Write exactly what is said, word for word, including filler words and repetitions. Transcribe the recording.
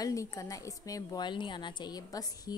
नहीं करना, इसमें बॉयल नहीं आना चाहिए, बस ही।